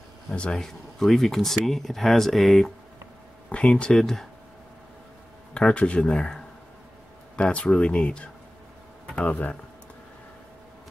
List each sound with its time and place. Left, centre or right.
0.3 s speech: centre
0.6 s speech: centre
3.4 s speech: centre
5.5 s speech: centre